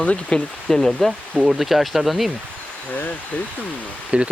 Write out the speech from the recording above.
Oradaki pelitler de bu oradaki ağaçlardan değil mi? He, pelit mi bunlar? Pelit.